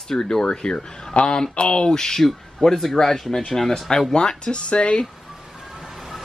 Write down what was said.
Through door here. Oh shoot, what is the garage dimension on this? I want to say